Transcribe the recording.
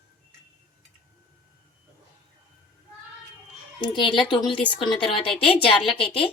ఇంకా ఇలా తురుములు తీసుకున్న తర్వాత అయితే జార్లోకి అయితే.